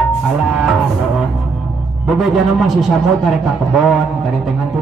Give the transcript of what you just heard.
Alah, heeh. Bebejana mah si Samud rek ka kebon tadi teh ngan.